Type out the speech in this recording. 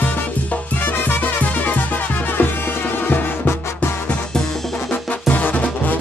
(no speech)